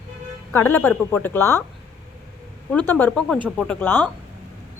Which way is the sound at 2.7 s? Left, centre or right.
Centre.